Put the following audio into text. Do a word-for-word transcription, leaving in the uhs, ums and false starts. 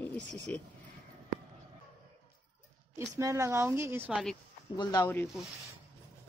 इसी से इसमें लगाऊंगी इस वाली गुलदाउरी को।